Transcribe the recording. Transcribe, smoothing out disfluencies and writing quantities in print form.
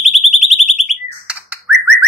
(no speech)